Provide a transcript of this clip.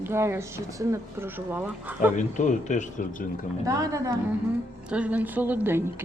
Да, я ще це не прожувала. А він теж з родзинками. Да. Угу. Тож він солоденький.